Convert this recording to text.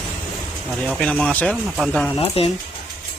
Bali, okay na mga sir, napandar na natin.